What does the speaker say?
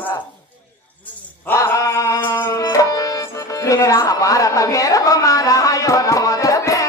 భారత వీర కుమారాయో నమో.